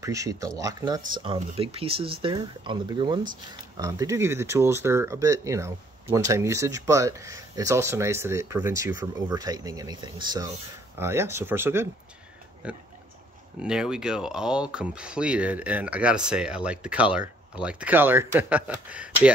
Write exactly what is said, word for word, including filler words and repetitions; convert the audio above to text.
Appreciate the lock nuts on the big pieces there, on the bigger ones. Um, they do give you the tools. They're a bit, you know, one-time usage, but it's also nice that it prevents you from over-tightening anything. So, uh, yeah, so far so good. And there we go, all completed. And I gotta say, I like the color. I like the color. But yeah.